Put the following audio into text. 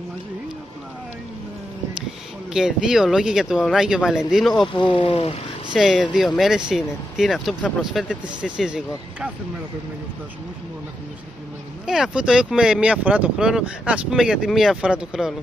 Μαζί, απλά είναι. Και δύο λόγια για τον Άγιο Βαλεντίνο, όπου σε 2 μέρες είναι. Τι είναι αυτό που θα προσφέρετε στη σύζυγο; Κάθε μέρα πρέπει να γιορτάσουμε, όχι μόνο να έχουμε μια συγκεκριμένη μέρα. Αφού το έχουμε μία φορά το χρόνο, ας πούμε για τη μία φορά του χρόνου.